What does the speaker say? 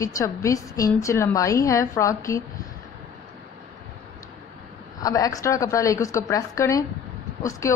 26 inch लंबाई है frock की। अब एक्स्ट्रा कपड़ा लेकर उसको प्रेस करें, उसके।